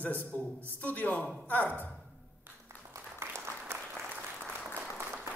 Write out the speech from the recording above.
Zespół Studio Art.